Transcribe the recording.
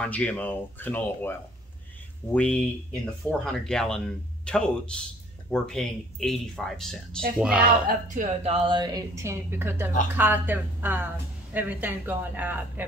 Non-GMO canola oil. We, in the 400-gallon totes, we're paying 85 cents. It's now up to $1.18 because of the cost of everything going up.